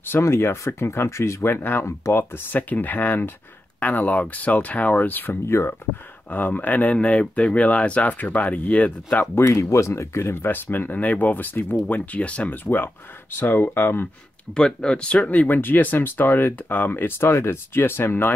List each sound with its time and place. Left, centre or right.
0.2 s speech: left
1.9 s speech: left
2.3 s speech: left
5.5 s speech: left
6.3 s speech: left
9.5 s speech: left
13.4 s speech: left
14.5 s speech: centre
15.4 s speech: left